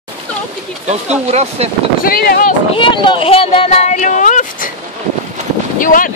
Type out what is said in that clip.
De stora sätter Så vidare, händerna i luft! Johan!